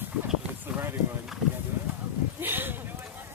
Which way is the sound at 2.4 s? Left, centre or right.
Right.